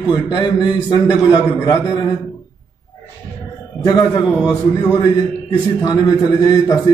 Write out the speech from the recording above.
कोई टाइम नहीं, संडे को जाकर गिरा दे रहे हैं। जगह जगह वसूली हो रही है। किसी थाने में चले जाइए, तहसील।